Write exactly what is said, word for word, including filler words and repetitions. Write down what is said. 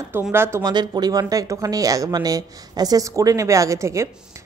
তোমরা তোমাদের পরিমাণটা একটুখানি মানে অ্যাসেস করে নেবে আগে থেকে।